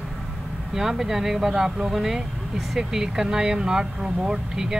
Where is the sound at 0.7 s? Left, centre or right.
Centre.